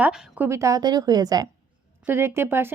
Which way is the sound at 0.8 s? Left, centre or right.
Right.